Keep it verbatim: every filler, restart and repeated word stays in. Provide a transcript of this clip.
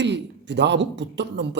പിതാവും പുത്രനും.